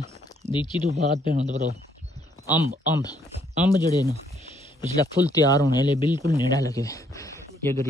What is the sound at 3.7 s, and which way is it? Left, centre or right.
Speech, centre.